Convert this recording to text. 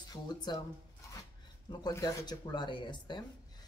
Stuță, nu contează ce culoare este.